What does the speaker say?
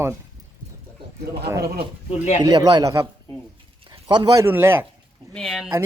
รุ่นแรก กินเรียบร้อยแล้วครับ คอนวอยรุ่นแรก แมน